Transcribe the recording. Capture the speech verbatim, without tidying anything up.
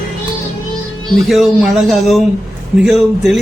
மிகவும் அழகாகவும் மிகவும் தெளி.